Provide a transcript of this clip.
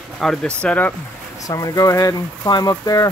out of this setup. So I'm gonna go ahead and climb up there.